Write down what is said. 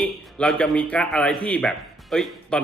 เราจะมีการ์ดอะไรที่แบบ เอ้ยตอน